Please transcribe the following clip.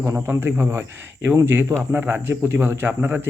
গণতান্ত্রিকভাবে হয় এবং যেহেতু আপনার রাজ্যে প্রতিবাদ হচ্ছে, আপনার রাজ্যে।